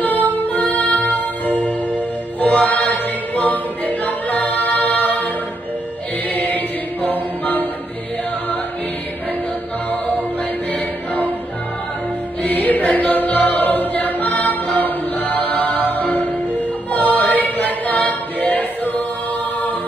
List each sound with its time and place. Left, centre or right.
0.0 s music: left
2.4 s choir: left
6.3 s mantra: left
10.7 s choir: left
12.4 s choir: left
16.1 s music: left
18.5 s choir: left